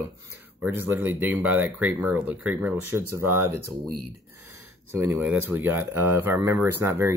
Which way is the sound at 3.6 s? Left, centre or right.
Right.